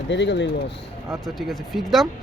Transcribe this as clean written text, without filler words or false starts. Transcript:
দেরি করলেই লস। আচ্ছা ঠিক আছে, ফিক্স দাম?